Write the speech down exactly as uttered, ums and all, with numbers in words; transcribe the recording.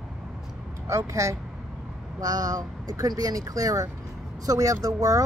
Okay. Wow. It couldn't be any clearer. So we have the World.